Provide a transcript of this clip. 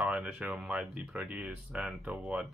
Energy might be produced and what.